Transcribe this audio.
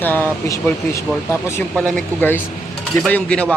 Sa fishball fishball. Tapos yung palamig ko guys, di ba yung ginawa